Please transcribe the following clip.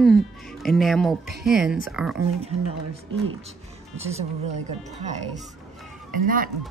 Enamel pins are only $10 each, which is a really good price. And that